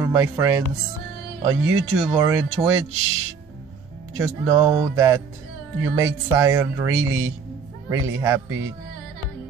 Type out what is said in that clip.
My friends on YouTube or in Twitch. Just know that you made Zion really, really happy.